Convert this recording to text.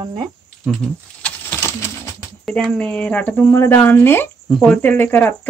දැන් මේ රටතුම් වල දාන්නේ පොල් තෙල් එක රත්.